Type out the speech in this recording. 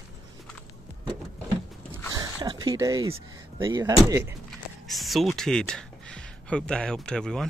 Happy days. There you have it. Sorted. Hope that helped everyone.